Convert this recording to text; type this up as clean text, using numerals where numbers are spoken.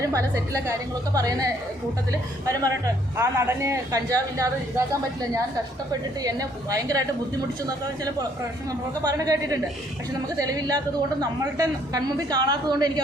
പല സെറ്റിലെ കാര്യങ്ങളൊക്കെ പറയുന്ന കൂട്ടത്തിൽ പലരും പറഞ്ഞിട്ട് ആ നടന് കഞ്ചാവില്ലാതെ ഇതാക്കാൻ പറ്റില്ല, ഞാൻ കഷ്ടപ്പെട്ടിട്ട് എന്നെ ഭയങ്കരമായിട്ട് ബുദ്ധിമുട്ടിച്ചെന്നൊക്കെ ചില പ്രശ്നങ്ങളൊക്കെ പറയുന്നത് കേട്ടിട്ടുണ്ട്. പക്ഷെ നമുക്ക് തെളിവില്ലാത്തത് കൊണ്ട് നമ്മളുടെ കൺമുമ്പിൽ കാണാത്തത് കൊണ്ട് എനിക്ക്.